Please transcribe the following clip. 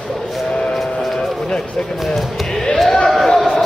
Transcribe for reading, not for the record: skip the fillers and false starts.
Well, no, because they're gonna.